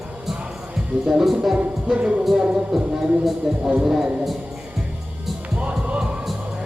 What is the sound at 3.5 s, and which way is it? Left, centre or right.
Speech, centre.